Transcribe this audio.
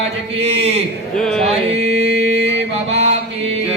की, साई बाबा की.